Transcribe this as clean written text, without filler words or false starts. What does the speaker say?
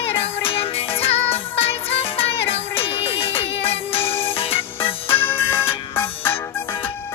โรงเรียนชอบไปชอบไปโรงเรียน